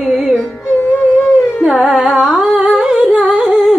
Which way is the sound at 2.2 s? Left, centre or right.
Centre.